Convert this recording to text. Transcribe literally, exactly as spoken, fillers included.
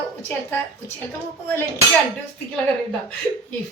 ഉച്ചയിലത്തെ ഉച്ചയിലത്തെ പോലെ എനിക്ക് രണ്ട് ദിവസത്തേക്കുള്ള കറി ഉണ്ടാവും. ബീഫ്.